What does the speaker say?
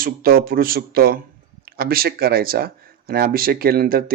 सूक्त, पुरुष सूक्त अभिषेक करायचा आणि अभिषेक केल्यानंतर.